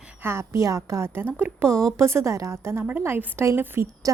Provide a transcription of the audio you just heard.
Happy ആക്കാത്ത, നമുക്കൊരു purpose തരാത്ത, നമ്മുടെ ലൈഫ് സ്റ്റൈലിന് ഫിറ്റ്.